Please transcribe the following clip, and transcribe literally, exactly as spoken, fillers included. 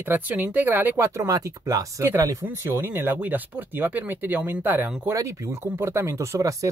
Trazione integrale quattro Matic Plus, che tra le funzioni nella guida sportiva permette di aumentare ancora di più il comportamento sovrasterzale.